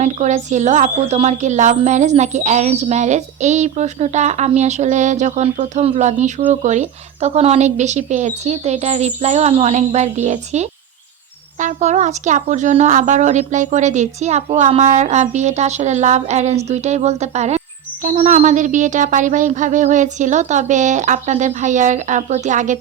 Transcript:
করেছিল, আপু তোমার কি লাভ ম্যারেজ নাকি অ্যারেঞ্জ ম্যারেজ? এই প্রশ্নটা আমি আসলে যখন প্রথম ব্লগিং শুরু করি তখন অনেক বেশি পেয়েছি, তো এটা রিপ্লাইও আমি অনেকবার দিয়েছি। তারপরও আজকে আপুর জন্য আবারও রিপ্লাই করে দিচ্ছি। আপু, আমার বিয়েটা আসলে লাভ অ্যারেঞ্জ দুইটাই বলতে পারেন, কেননা আমাদের বিয়েটা পারিবারিকভাবে হয়েছিল। তবে আপনাদের ভাইয়ার প্রতি আগে